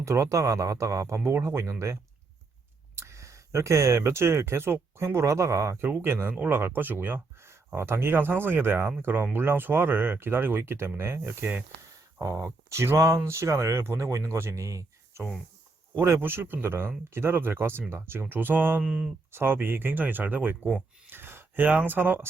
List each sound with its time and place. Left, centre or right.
0.0 s speech: right
2.9 s speech: right
5.8 s speech: right
7.8 s speech: right
11.3 s speech: right
12.2 s speech: right
16.2 s speech: right
18.8 s speech: centre
19.3 s speech: right
19.5 s speech: right
21.1 s a sound: right
21.6 s speech: right